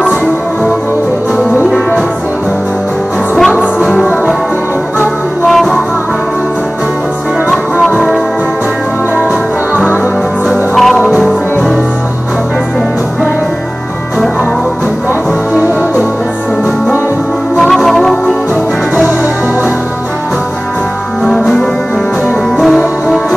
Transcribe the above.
Too many we can see. 'Cause once you open up your eyes, it's not hard to realize we all exist in the same way. We're all connected in the same way. Not only in America, not only in America.